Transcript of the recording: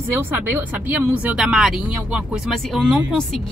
Museu, sabia? Museu da Marinha, alguma coisa, mas eu não consegui.